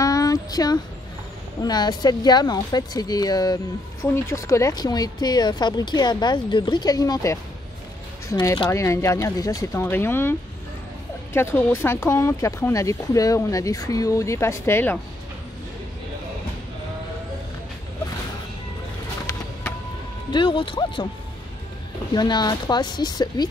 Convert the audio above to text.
On a cette gamme, en fait, c'est des fournitures scolaires qui ont été fabriquées à base de briques alimentaires. Je vous en avais parlé l'année dernière, déjà, c'est en rayon. 4,50 €, puis après on a des couleurs, on a des fluos, des pastels. 2,30 €. Il y en a 3, 6, 8.